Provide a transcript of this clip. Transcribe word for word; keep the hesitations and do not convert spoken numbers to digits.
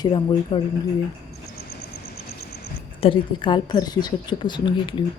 रांगोळी काढून घेऊया. तर इथे काल फरशी स्वच्छ पुसून घेतली होती.